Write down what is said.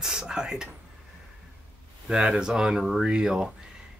Side. That is unreal.